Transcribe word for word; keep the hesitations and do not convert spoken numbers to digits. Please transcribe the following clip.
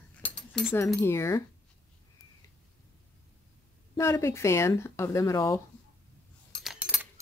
This is them here. Not a big fan of them at all.